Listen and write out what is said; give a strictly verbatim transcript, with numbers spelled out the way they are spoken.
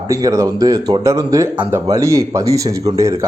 அப்படிங்கிறத வந்து தொடர்ந்து அந்த வலியை பதிவு செஞ்சு கொண்டே இருக்காங்க.